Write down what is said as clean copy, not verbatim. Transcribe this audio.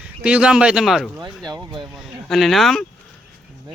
કયું ગામ ભાઈ તમારું અને નામ?